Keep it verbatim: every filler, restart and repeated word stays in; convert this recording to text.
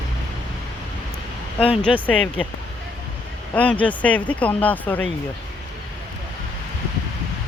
Önce sevgi. Önce sevdik, ondan sonra yiyor.